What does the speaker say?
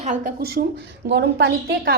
হালকা কুসুম গরম পানিতে।